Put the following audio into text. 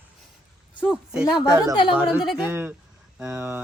எல்லாம் வறுத்து எல்லாம் கொண்டு வந்திருக்கு.